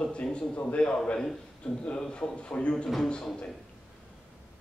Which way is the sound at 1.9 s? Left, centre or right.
Centre.